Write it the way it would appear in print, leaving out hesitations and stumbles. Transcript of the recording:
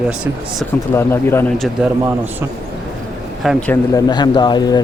Versin. Sıkıntılarına bir an önce derman olsun. Hem kendilerine hem de ailelerine.